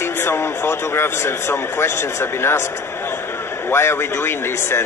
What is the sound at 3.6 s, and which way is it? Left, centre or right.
A man's voice, left.